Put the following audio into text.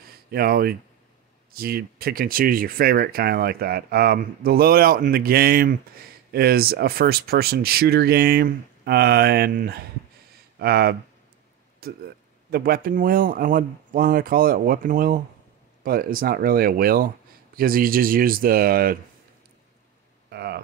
You know, you pick and choose your favorite, kind of like that. The loadout in the game is a first-person shooter game, and the weapon wheel, I would want to call it a weapon wheel, but it's not really a wheel because you just use the